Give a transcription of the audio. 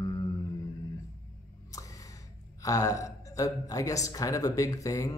I guess kind of a big thing.